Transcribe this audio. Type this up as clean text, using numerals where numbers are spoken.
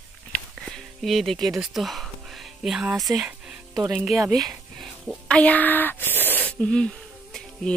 ये देखिए दोस्तों, यहाँ से तोड़ेंगे अभी। वो आया। ये।